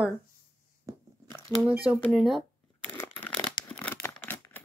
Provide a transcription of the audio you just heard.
Now let's open it up.